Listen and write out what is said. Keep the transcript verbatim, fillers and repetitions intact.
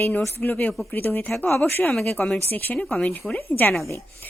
এই নোটসগুলো পেয়ে উপকৃত হয়ে থাকো, অবশ্যই আমাকে কমেন্ট সেকশনে কমেন্ট করে জানাবে।